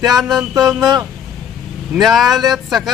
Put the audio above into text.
त्यानंतरनं न्यायालयात.